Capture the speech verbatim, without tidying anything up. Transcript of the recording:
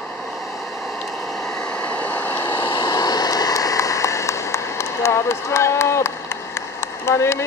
Job is job. Come on, Amy.